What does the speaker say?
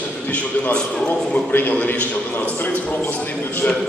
2011 року ми прийняли рішення 1130 про обласний бюджет.